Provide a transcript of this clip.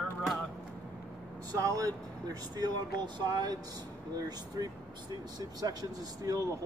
Solid, there's steel on both sides. There's three sections of steel. The